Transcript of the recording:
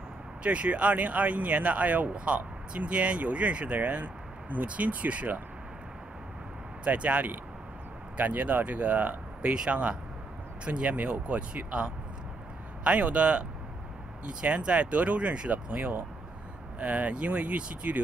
这是2021年的2月5号，今天有认识的人母亲去世了，在家里感觉到这个悲伤啊，春节没有过去啊。还有的以前在德州认识的朋友，因为逾期居留。